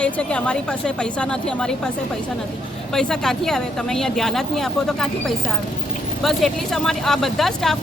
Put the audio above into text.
છે કે અમારી પાસે પૈસા નથી, અમારી પાસે પૈસા નથી. પૈસા ક્યાંથી આવે? તમે અહીંયા ધ્યાન જ નહીં આપો તો ક્યાંથી પૈસા આવે? બસ એટલી જ અમારી આ બધા સ્ટાફ.